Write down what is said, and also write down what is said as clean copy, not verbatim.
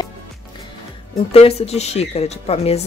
1/3 de xícara de parmesão.